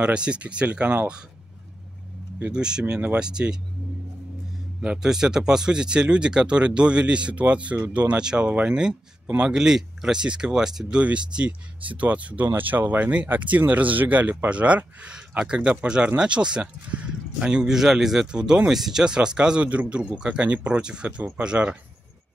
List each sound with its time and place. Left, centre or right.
0.0 s speech: centre
2.5 s speech: centre
2.8 s speech: right
4.8 s speech: centre